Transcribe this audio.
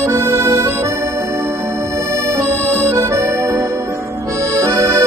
(no speech)